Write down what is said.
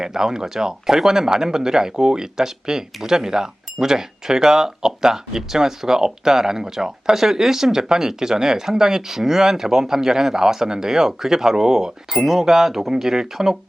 나온 거죠. 결과는 많은 분들이 알고 있다시피 무죄입니다. 무죄, 죄가 없다, 입증할 수가 없다라는 거죠. 사실 1심 재판이 있기 전에 상당히 중요한 대법원 판결이 하나 나왔었는데요. 그게 바로 부모가 녹음기를 켜놓고